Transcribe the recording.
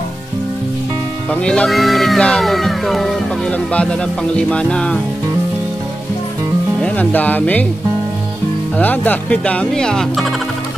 Pangilang regalo na to, pangilang bata na, panglima na. Ayan, ang dami. Ang dami-dami ah.